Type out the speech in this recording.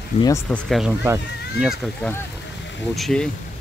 Место, скажем так, несколько лучей.